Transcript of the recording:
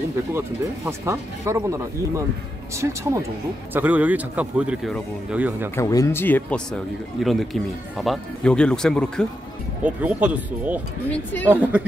먹으면 될 것 같은데? 파스타? 까르보나라 27,000원 정도? 자, 그리고 여기 잠깐 보여드릴게요, 여러분. 여기가 그냥 왠지 예뻤어요. 여기 이런 느낌이. 봐봐. 여기 룩셈부르크? 배고파졌어. Me too.